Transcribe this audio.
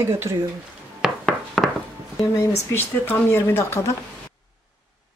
Götürüyorum. Yemeğimiz pişti tam 20 dakikada.